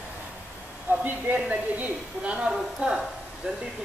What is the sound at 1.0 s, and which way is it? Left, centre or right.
Speech, right.